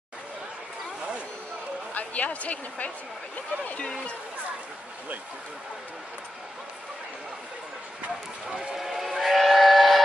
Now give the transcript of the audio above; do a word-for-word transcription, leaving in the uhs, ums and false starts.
I, yeah, I've taken a photo of it. Look at it. Cheers.